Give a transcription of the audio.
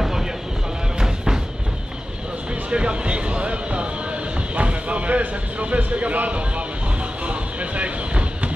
Πόδια σου, χαλαρό. Προσποιείς χέρια πίσω, εύκολα. Πάμε, πάμε. Επιστροφές, επιστροφές, χέρια πάνω. Μπράβο, πάμε. Μέσα έξω.